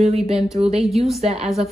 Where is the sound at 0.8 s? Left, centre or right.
Centre.